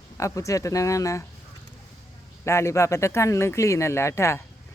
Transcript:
അപ്പുച്ചേട്ടനെ കാണാ. ലാലിപാപ്പന്റെ കണ്ണ് ക്ലീനല്ല കേട്ടാ.